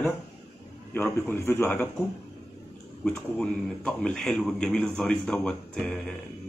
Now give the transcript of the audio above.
يا رب يكون الفيديو عجبكم، وتكون الطقم الحلو الجميل الظريف دوت.